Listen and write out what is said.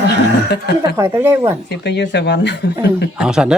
มีแต่ข่อยกับยายอ้วน สิไปอยู่สวรรค์ เอาซั่นเด้อ